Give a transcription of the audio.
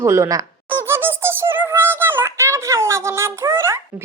হলো না। এই যে বৃষ্টি শুরু হয়ে গেল, আর ভাল লাগে না, ধুরো।